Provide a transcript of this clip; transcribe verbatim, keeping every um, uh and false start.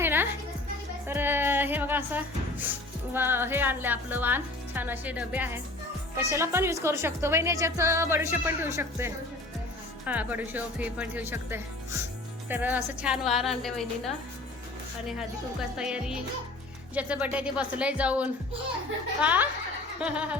आहे ना. तर अं, हे बघा, असं वा हे आणलं आपलं वाण. छान असे डबे आहेत, कशाला पण यूज करू शकतो. वहिनी, याच्यात बडीशेप पण ठेवू शकतोय. हा, बडीशेप हे पण ठेवू शकतोय. तर असं छान वाण आणले वहिनीनं. आणि हळदी कुंकाची तयारी. ज्याचं बड्डे ते बसलंय जाऊन. हा.